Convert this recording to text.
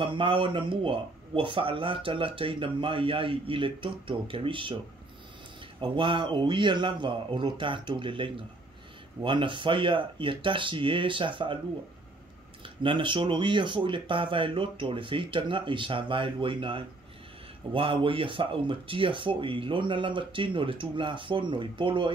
Mamao anamua ua faalatalataina mai ai i le toto o Keriso, auā o ia lava o lo tatou leleiga. Ua na faia ia tasi e sa faalua. Na na soloia foi le pavaeloto o le feitaga'i sa vaeluaina ai. Auā ua ia faaumatia foi i lona lava tino le Tulafono i poloaiga.